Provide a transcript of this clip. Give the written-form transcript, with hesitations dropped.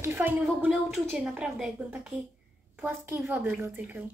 Takie fajne w ogóle uczucie, naprawdę, jakbym takiej płaskiej wody dotykał.